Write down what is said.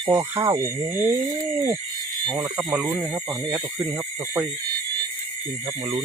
กอข้าวโอ้โห เอาละครับมาลุ้นนะครับตอนนี้แอดเอาขึ้นครับค่อยๆ ขึ้นครับมาลุ้น